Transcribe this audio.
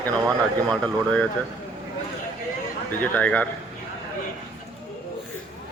1 আজকে মালটা লোড হয়ে গেছে, ডিজে টাইগার।